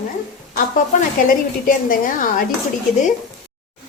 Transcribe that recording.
அப்பப்போ நான் கிளறி விட்டுட்டே இருந்தேங்க, அடி பிடிக்குது.